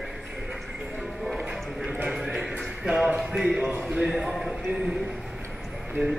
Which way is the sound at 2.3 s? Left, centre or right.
Centre.